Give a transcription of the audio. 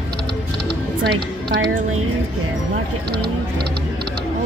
It's like Firelink and Rocket Link and all.